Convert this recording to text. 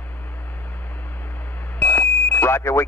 Roger, we